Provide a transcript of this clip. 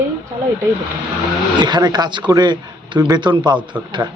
চালাও এটাই বেটার। এখানে কাজ করে তুমি বেতন পাও তো একটা?